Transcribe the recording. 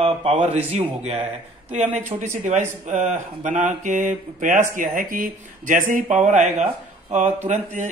Power resume हो गया है। तो ये हमने एक छोटी सी डिवाइस बना के प्रयास किया है कि जैसे ही पावर आएगा तुरंत।